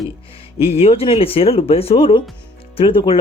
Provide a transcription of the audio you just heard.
ಈ ಯೋಜನೆಯಲ್ಲಿ ಸೇರಲು ಬಯಸುವವರು ತಿಳಿದುಕೊಳ್ಳ.